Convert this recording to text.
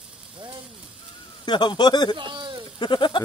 Jawohl.